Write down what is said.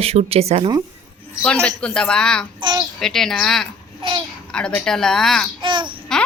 Shoot చేశాను. Phone పెట్టుకుంటావా? పెట్టేనా? ఆడ పెట్టాలా?